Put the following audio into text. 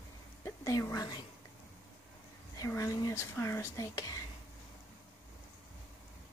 But they're running. They're running as far as they can.